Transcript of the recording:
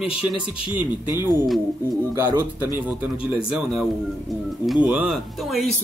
Mexer nesse time. Tem o garoto também voltando de lesão, né? O Luan. Então é isso.